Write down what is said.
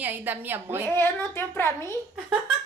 Aí da minha mãe. Eu não tenho pra mim.